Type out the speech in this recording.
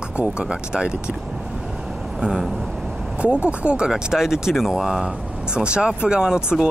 効果が期待できる。うん。広告効果が期待できるのは、そのシャープ側の都合。